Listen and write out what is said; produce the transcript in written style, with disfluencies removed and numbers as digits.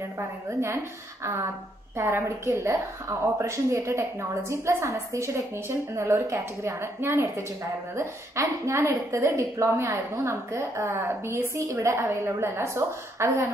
പറയുന്നത് ഞാൻ പാരാമെഡിക്കലിൽ operation theatre technology plus anaesthesia technician എന്നുള്ള ഒരു കാറ്റഗറിയാണ് ഞാൻ എടുത്തിട്ടുണ്ടായിരുന്നത്. ആൻഡ് ഞാൻ എടുത്തത് ഡിപ്ലോമ ആയിരുന്നു. നമുക്ക് BSc ഇവിടെ അവൈലബിൾ അല്ല. സോ അത് കാരണം.